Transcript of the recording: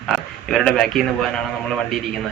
ഇവരുടെ ബാക്കിൽ നിന്ന് പോകാനാണ് നമ്മൾ വണ്ടി ഇരിക്കുന്നത്.